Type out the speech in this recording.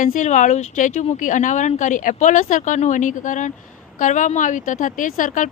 પેન્સિલવાળું statue મૂકી અનાવરણ કરી એપોલો સર્કલનું વનીકરણ કરવામાં આવ્યું તથા તે સર્કલ.